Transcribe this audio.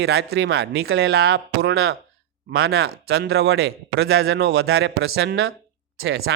રાત્રિમાં નીકળેલા પૂર્ણિમાના ચંદ્ર વડે પ્રજાજનો વધારે પ્રસન્ન છે.